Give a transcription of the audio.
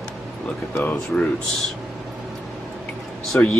Look at those roots. So